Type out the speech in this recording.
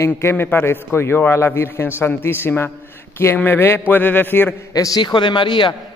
¿En qué me parezco yo a la Virgen Santísima? Quien me ve puede decir, es hijo de María.